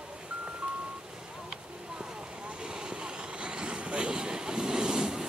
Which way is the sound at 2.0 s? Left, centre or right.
Right.